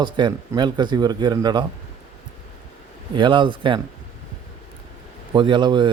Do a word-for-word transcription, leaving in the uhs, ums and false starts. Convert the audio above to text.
Scan மேல் கசிவு இருக்குது ரெண்டு இடம். ஏழாவது ஸ்கேன் போதிய அளவு.